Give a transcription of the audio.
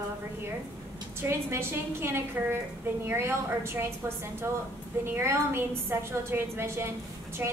Over here. Transmission can occur venereal or transplacental. Venereal means sexual transmission.